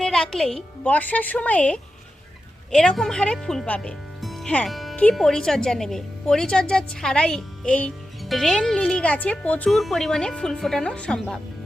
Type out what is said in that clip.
রাখলেই বর্ষার সময়ে এরকম হারে ফুল পাবে। হ্যাঁ, কি পরিচর্যা নেবে? পরিচর্যা ছাড়াই এই রেন লিলি গাছে প্রচুর পরিমাণে ফুল ফোটানো সম্ভব।